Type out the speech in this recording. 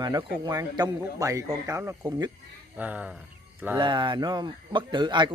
Mà nó khôn ngoan trong cái bầy con cháu nó khôn nhất. Là nó bất tử ai cũng.